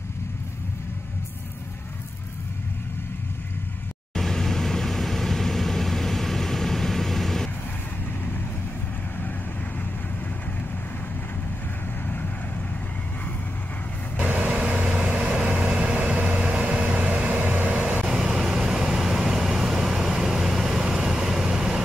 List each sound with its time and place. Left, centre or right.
4.1 s vehicle: centre
14.1 s vehicle: right
17.3 s vehicle: right
17.8 s vehicle: centre
18.1 s vehicle: centre